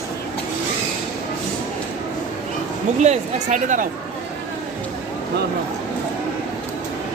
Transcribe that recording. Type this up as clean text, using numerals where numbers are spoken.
মুখলেস, এক সাইডে দাঁড়াও। হ্যাঁ হ্যাঁ।